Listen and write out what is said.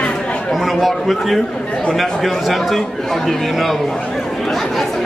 I'm going to walk with you. When that gun's empty, I'll give you another one.